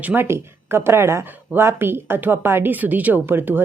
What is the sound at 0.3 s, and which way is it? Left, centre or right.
A woman's voice, right.